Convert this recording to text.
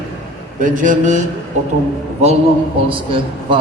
Będziemy o tą wolną Polskę walczyć.